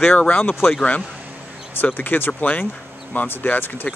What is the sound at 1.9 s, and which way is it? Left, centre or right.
Speech, left.